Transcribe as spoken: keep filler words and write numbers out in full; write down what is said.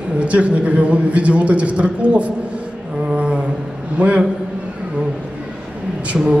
Техниками в виде вот этих треколов мы, в общем,